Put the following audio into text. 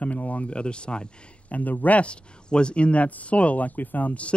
Coming along the other side. And the rest was in that soil like we found.